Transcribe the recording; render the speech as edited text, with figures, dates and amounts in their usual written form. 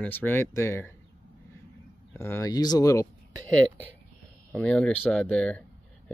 It's right there. Use a little pick on the underside there.